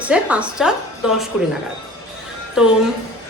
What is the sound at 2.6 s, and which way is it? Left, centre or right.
Speech, centre.